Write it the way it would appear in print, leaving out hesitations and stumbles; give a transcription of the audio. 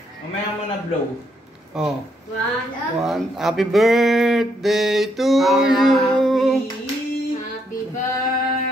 Mamaya mo na blow. Oh. One. One. Happy birthday to you. Happy birthday.